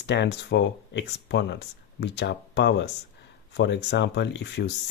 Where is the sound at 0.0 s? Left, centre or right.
Left.